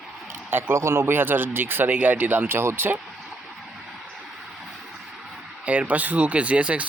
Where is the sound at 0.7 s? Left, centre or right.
Right.